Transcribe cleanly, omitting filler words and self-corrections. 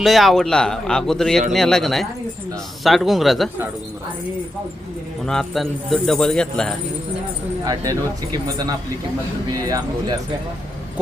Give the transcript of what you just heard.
लय आवडला. अगोदर एक नेला का नाही 60 घुंगराचा, म्हणून आता डबल घेतला हा. अड्ड्यांवरची किंमत आणि आपली किंमत तुम्ही अनुभवली असेल.